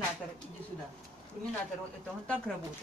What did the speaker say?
Иди сюда. Иллюминатор, это он так работает.